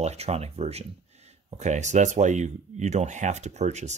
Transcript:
Electronic version. Okay, so that's why you don't have to purchase.